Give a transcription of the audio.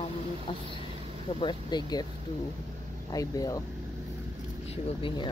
As her birthday gift to Ibel. She will be here.